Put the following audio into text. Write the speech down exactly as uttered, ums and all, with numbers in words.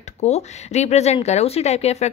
को रिप्रेजेंट करा, उसी टाइप के इफेक्ट।